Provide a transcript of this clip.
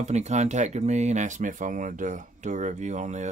Company contacted me and asked me if I wanted to do a review on this.